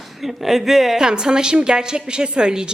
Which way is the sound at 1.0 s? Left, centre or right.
Centre.